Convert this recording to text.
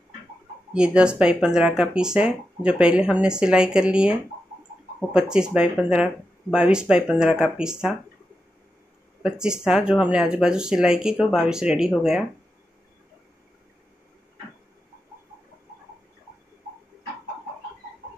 ये 10 बाई 15 का पीस है जो पहले हमने सिलाई कर ली है, वो 25 बाई 15, 22 बाई 15 का पीस था, 25 था जो हमने आजू बाजू सिलाई की तो 22 रेडी हो गया।